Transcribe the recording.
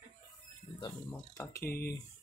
Ang dami mga taki.